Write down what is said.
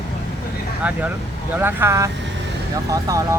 เดี๋ยวราคา เดี๋ยวขอต่อรอง